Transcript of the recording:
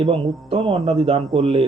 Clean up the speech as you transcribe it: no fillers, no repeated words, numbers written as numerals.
এবং উত্তম অন্নাদি দান করলেন।